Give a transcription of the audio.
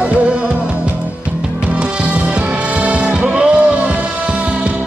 Come on.